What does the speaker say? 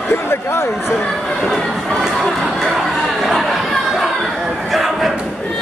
The guy.